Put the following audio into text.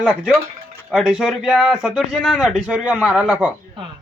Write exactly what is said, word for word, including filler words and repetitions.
લખજો અઢીસો રૂપિયા સતુરજીના ને અઢીસો રૂપિયા મારા લખો. હા.